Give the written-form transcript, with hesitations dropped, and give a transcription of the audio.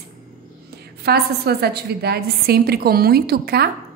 Faça suas atividades sempre com muito carinho.